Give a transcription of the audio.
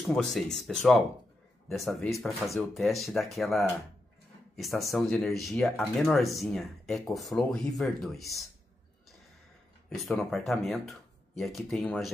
Com vocês, pessoal, dessa vez para fazer o teste daquela estação de energia, a menorzinha, EcoFlow River 2. Eu estou no apartamento e aqui tem uma